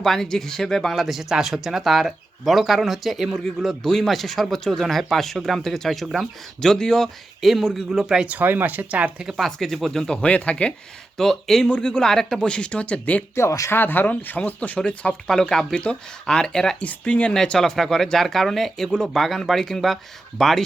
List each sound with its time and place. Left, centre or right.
0.0 s speech: centre
8.4 s speech: right
9.4 s speech: centre
11.2 s speech: centre
13.3 s speech: left
13.7 s speech: left; by 16.7 s centre
16.8 s speech: centre